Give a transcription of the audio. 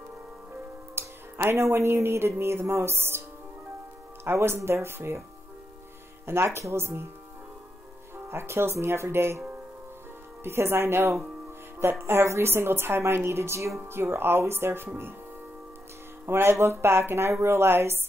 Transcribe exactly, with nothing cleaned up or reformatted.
I know when you needed me the most, I wasn't there for you. And that kills me. That kills me every day. Because I know that every single time I needed you, you were always there for me. And when I look back and I realize